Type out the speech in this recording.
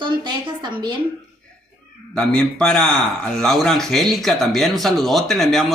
Texas también. También para Laura Angélica, también un saludote le enviamos.